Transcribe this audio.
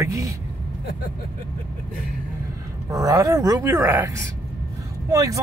Rada Ruby Racks. Likes.